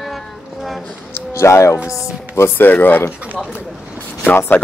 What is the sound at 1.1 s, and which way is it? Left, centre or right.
Music, left.